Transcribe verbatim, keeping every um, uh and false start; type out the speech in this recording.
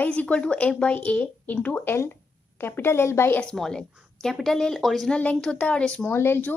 Is equal to F by A into L, capital L by small l। Capital L original length होता है और small L जो।